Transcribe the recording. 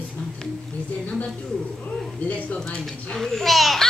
This mountain is the number 2. Let's go find it, shall we?